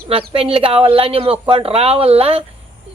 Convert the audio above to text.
నాకు పెండ్లి కావాలా అని మొక్కొని రావాలా.